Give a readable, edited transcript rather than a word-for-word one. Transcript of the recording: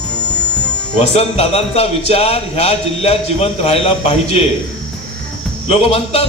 वसंतदादांचा विचार ह्या जिल्ह्यात जिवंत राहायला पाहिजे. लोक म्हणतात.